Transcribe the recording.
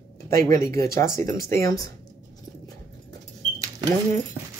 They really good. Y'all see them stems?